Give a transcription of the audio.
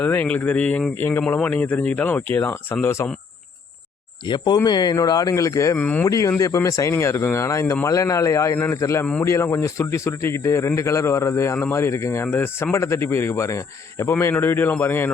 எங்களுக்கு தெரியும். எங்கள் மூலமாக நீங்கள் தெரிஞ்சுக்கிட்டாலும் ஓகே தான், சந்தோஷம். எப்போவுமே என்னோடய ஆடுங்களுக்கு முடி வந்து எப்போவுமே சைனிங்காக இருக்குங்க. ஆனால் இந்த மழைனாலையா என்னென்னு தெரியல, முடியெல்லாம் கொஞ்சம் சுருட்டி சுருட்டிக்கிட்டு ரெண்டு கலர் வர்றது அந்த மாதிரி இருக்குங்க. அந்த செம்பட்டை தட்டி போயிருக்கு பாருங்கள். எப்போவுமே என்னோடய வீடியோலாம் பாருங்கள்.